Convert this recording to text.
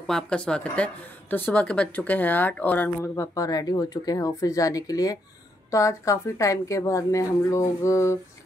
आपका स्वागत है। तो सुबह के बज चुके हैं 8 और अनमोल के पापा रेडी हो चुके हैं ऑफिस जाने के लिए। तो आज काफ़ी टाइम के बाद में हम लोग।